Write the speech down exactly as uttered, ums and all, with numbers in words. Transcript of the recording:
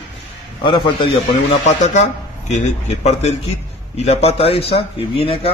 Ahora faltaría poner una pata acá, que es, que es parte del kit, y la pata esa que viene acá.